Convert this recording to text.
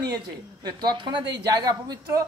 নিয়েছে, তৎক্ষণাৎ এই জায়গা পবিত্র।